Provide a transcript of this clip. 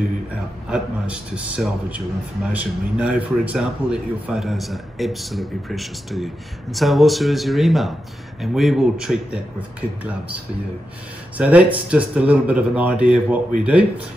Our utmost to salvage your information. We know, for example, that your photos are absolutely precious to you, and so also is your email, and we will treat that with kid gloves for you. So that's just a little bit of an idea of what we do.